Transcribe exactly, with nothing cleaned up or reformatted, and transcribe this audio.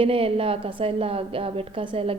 ಎಲ್ಲ ಕಸ ಎಲ್ಲ, ಬೆಡ್ ಕಸ ಎಲ್ಲ.